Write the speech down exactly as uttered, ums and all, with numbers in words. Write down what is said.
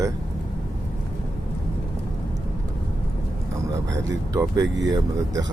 আমরা ভ্যালির টপে গিয়ে আপনাদের দেখা।